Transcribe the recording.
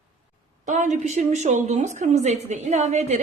Daha önce pişirmiş olduğumuz kırmızı eti de ilave ederek